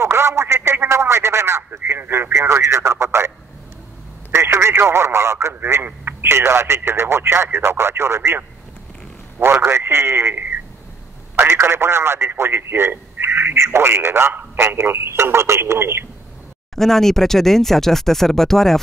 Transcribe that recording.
Programul se termină mult mai devreme astăzi, fiind o zi de sărbătoare. Deci sub nicio formă, la când vin cei de la secție de vot, 6 sau la ce oră vin, vor găsi, adică le punem la dispoziție școlile, da? Pentru sâmbătă și duminică. În anii precedenți, această sărbătoare a